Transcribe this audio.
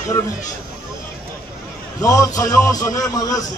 Grbić. Joca Jozo nema veze.